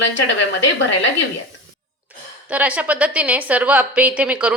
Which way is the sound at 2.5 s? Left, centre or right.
Centre.